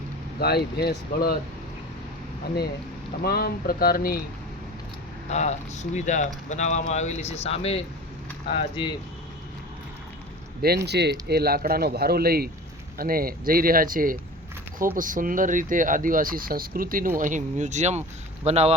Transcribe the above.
ગાય, ભેંસ, બળદ અને તમામ પ્રકારની આ સુવિધા બનાવવામાં આવેલી છે. સામે આ જે બેન છે એ લાકડાનો ભારો લઈ અને જઈ રહ્યા છે. ખૂબ સુંદર રીતે આદિવાસી સંસ્કૃતિનું અહીં મ્યુઝિયમ બનાવવા.